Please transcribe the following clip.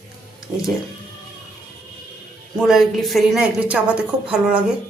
এই যে মূলা এগুলি ফেলি না, এগুলি চাবাতে খুব ভালো লাগে।